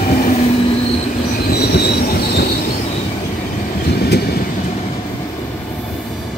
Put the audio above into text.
(no speech)